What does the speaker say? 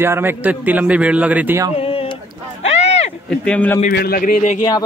यार मैं एक तो इतनी लंबी भीड़ लग रही थी यहाँ, इतनी लंबी भीड़ लग रही है। देखिए यहाँ।